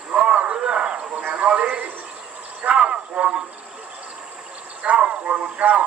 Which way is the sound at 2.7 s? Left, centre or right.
Right.